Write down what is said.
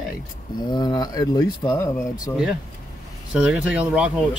At least 5, I'd say. Yeah. So they're going to take on the Rockwall.